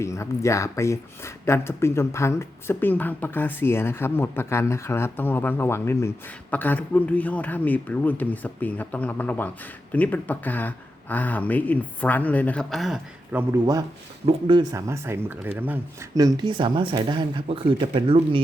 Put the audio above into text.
ครับ อย่าไปดันสปริงจนพังสปริงพังปากกาเสียนะครับ หมดประกันนะครับ ต้องระมัดระวังนิดหนึ่งปากกาทุกรุ่นทุกยี่ห้อถ้ามีเป็นรุ่นจะมีสปริงครับต้องระมัดระวัง ตัวนี้เป็นปากกาMade in France เลยนะครับเรามาดูว่าลูกลื่นสามารถใส่หมึกอะไรได้บ้างหนึ่งที่สามารถใส่ได้นะครับก็คือจะเป็นรุ่นนี้